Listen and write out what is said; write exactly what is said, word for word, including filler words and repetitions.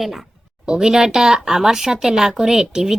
না। অভিনয়টা আমার সাথে না করে টিভি।